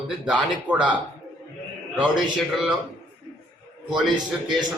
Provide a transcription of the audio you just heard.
ఉంది. దానికి కూడా రౌడీ షీటర్లు, పోలీసు కేసులు.